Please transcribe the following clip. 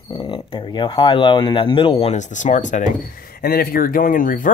There we go, high, low, and then that middle one is the smart setting. And then if you're going in reverse,